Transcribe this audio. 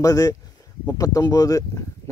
50 39.